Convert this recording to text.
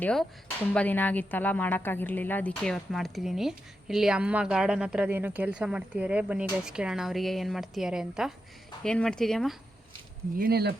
ತುಂಬ ದಿನ ಆಗಿತ್ತಲ್ಲ, ಮಾಡೋಕ್ಕಾಗಿರಲಿಲ್ಲ, ಅದಕ್ಕೆ ಇವತ್ತು ಮಾಡ್ತಿದ್ದೀನಿ. ಇಲ್ಲಿ ಅಮ್ಮ ಗಾರ್ಡನ್ ಹತ್ರದೇನೋ ಕೆಲಸ ಮಾಡ್ತಿದ್ದಾರೆ. ಬನ್ನಿ ಗೈಸ್, ಕೇಳೋಣ ಅವರಿಗೆ ಏನು ಮಾಡ್ತಿದ್ದಾರೆ ಅಂತ. ಏನು ಮಾಡ್ತಿದ್ಯಮ್ಮ? ಏನಿಲ್ಲ.